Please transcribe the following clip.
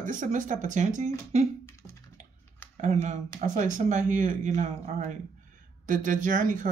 This is a missed opportunity. I don't know. I feel like somebody here, you know, all right. The journey card.